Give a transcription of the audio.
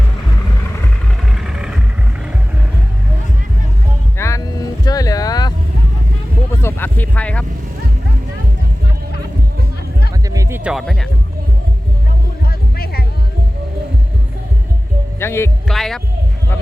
งานช่วยเหลือ ผู้ประสบอัคคีภัยครับ มันจะมีที่จอดไหมเนี่ย ยังอีกไกลครับ